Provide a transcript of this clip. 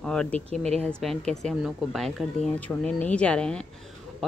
और देखिए मेरे हस्बैंड कैसे हम लोग को बाय कर दिए हैं, छोड़ने नहीं जा रहे हैं। और।